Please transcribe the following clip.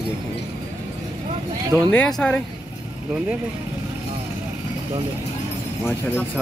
देखेंगे दोंदे हैं सारे, दोंदे पे दोंदे माशाल्लाह।